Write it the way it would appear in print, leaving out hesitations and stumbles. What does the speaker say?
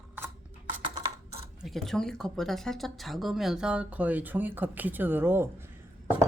이렇게 종이컵보다 살짝 작으면서 거의 종이컵 기준으로.